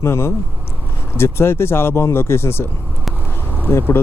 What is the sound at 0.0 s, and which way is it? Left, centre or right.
Speech, left.